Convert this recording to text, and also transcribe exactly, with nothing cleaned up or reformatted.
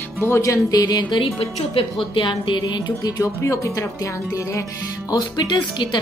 भोजन दे रहे हैं, गरीब बच्चों पे बहुत ध्यान दे रहे हैं, झुग्गी झोपड़ियों की तरफ ध्यान दे रहे हैं, हॉस्पिटल्स की तरफ।